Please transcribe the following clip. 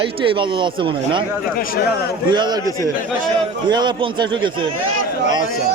এই বাজার আছে মনে হয় না? 2000 গেছে, 2050ও গেছে। আচ্ছা।